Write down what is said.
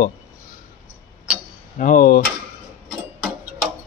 然后。